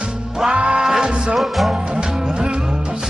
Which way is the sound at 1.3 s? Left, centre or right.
Centre.